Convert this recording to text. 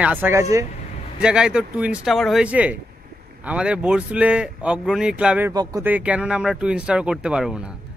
আসা গেছে। জায়গায় তো টুইন্স টাওয়ার হয়েছে, আমাদের বড়শুলে অগ্রণী ক্লাবের পক্ষ থেকে কেননা আমরা টুইন্স টাওয়ার করতে পারবো না।